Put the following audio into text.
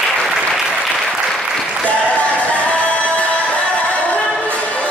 5番。